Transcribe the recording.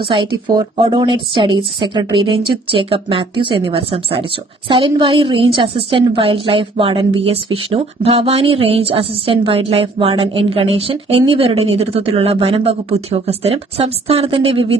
Society for Odonate Studies secretary Ranjith Jacob Mathews എന്നിവർ സംസാരിച്ചു. Silent Valley Range Assistant Wildlife Warden VS Vishnu, Bhavani Range Assistant Wildlife Warden N Ganesan എന്നിവരുടെ നേതൃത്വത്തിലുള്ള വനം വകുപ്പ് ഉദ്യോഗസ്ഥരും സംസ്ഥാനത്തിന്റെ വിവിധ